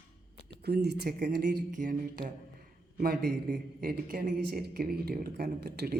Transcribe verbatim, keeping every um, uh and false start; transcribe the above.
കുഞ്ഞിച്ചക്ക ഇങ്ങനെ ഇരിക്കുകയാണ് കേട്ടോ മടിയിൽ. എനിക്കാണെങ്കിൽ ശരിക്കും വീഡിയോ എടുക്കാനും പറ്റില്ല.